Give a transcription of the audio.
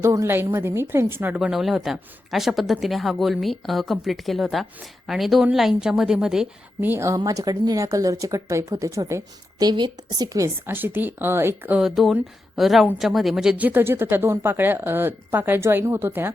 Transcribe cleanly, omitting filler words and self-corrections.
दोन लाईनमध्ये मी French not बनवल्या होत्या. अशा पद्धतीने हा गोल मी कंप्लीट केला होता. आणि दोन लाईनच्या मध्ये मध्ये मी माझ्याकडे निळ्या कलरचे कटपाईप होते छोटे, ते विथ सिक्वेन्स अशी ती एक दोन राऊंडच्या मध्ये, म्हणजे जिथं जिथं त्या दोन पाकळ्या पाकळ्या जॉईन होत होत्या.